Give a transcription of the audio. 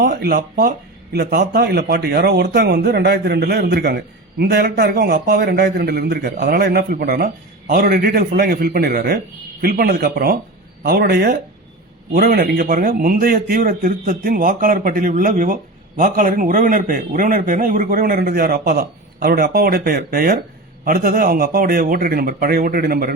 இல்ல அப்பா இல்ல தாத்தா இல்ல பாட்டி யாரோ ஒருத்தவங்க வந்து 2002ல இருந்திருக்காங்க. இந்த எலக்டாருக்கு அவங்க அப்பாவே 2002ல இருந்திருக்காரு. அதனால என்ன ஃபில் பண்றாருன்னா அவருடைய டீடைல் ஃபுல்லா இங்க ஃபில் பண்ணிடுறாரு. ஃபில் பண்ணதுக்கு அப்புறம் அவருடைய உறவினர், இங்க பாருங்க, முந்தைய தீவிர திருத்தத்தின் வாக்காளர் பட்டியலில் உள்ள வாக்காளரின் உறவினர் பெயர். உறவினர் பெயர்னா இவருக்கு உறவினர்ன்றது யார்? அப்பா தான். அவருடைய அப்பாவுடைய பெயர். அடுத்தது அவங்க அப்பாவுடைய voter ID number, பழைய voter ID number.